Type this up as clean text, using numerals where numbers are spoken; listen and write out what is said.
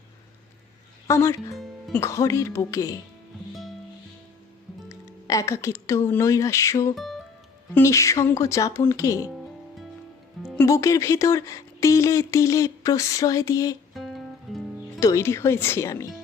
আমার ঘরের বুকে। একাকিত্ব, নৈরাশ্য, নিঃসঙ্গ যাপনকে বুকের ভেতর তিলে তিলে প্রশ্রয় দিয়ে তৈরি হয়েছি আমি।